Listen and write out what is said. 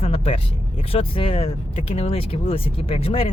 На першій. Якщо це такі невеличкі вулиці, типу як Жмерин.